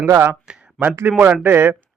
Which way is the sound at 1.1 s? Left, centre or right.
Centre.